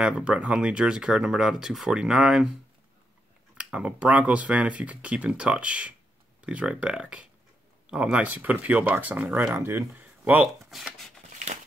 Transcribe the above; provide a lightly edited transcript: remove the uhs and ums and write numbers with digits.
I have a Brett Hundley jersey card numbered out of 249. I'm a Broncos fan. If you could keep in touch, please write back. Oh, nice. You put a P.O. box on there. Right on, dude. Well,